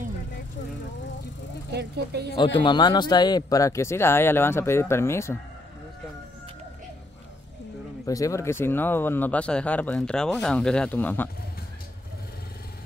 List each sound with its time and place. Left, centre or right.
1.7 s speech: right
2.3 s speech: left
8.0 s speech: centre